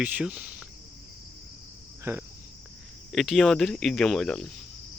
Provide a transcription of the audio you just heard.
দৃশ্য। হ্যাঁ, এটি আমাদের ঈদগাহ ময়দান।